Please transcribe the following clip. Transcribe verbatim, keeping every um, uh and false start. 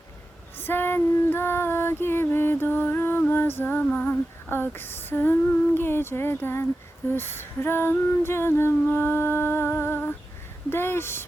Sen dağ gibi durma zaman, aksın geceden hüsran canıma. Deş.